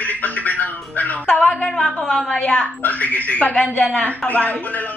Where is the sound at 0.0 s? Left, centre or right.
Left.